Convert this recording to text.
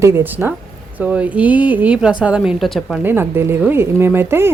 తెచ్చిన. సో ఈ ప్రసాదం ఏంటో చెప్పండి, నాకు తెలీదు. మేమైతే.